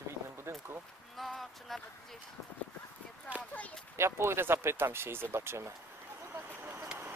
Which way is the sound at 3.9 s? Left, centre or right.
Right.